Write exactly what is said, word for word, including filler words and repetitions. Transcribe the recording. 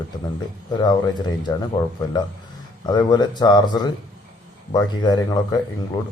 കിട്ടുന്നുണ്ട്. ഒരു ആവറേജ് റേഞ്ചാണ്, കുഴപ്പമില്ല. അതേപോലെ ചാർജർ, ബാക്കി കാര്യങ്ങളൊക്കെ ഇൻക്ലൂഡ്.